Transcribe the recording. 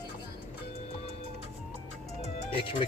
Ekmek.